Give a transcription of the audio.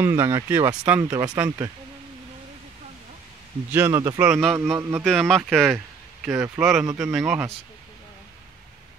Andan aquí bastante, bastante. Llenos de flores, no tienen más que flores, no tienen hojas.